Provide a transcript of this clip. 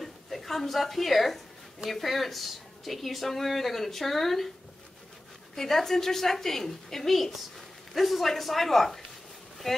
That comes up here, and your parents taking you somewhere, they're going to turn. Okay, that's intersecting. It meets. This is like a sidewalk. Okay?